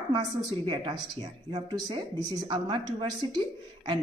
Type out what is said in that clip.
Muscles will be attached here? You have to say this is ulnar tuberosity and